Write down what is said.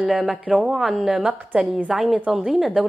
ماكرون عن مقتل زعيم تنظيم الدولة.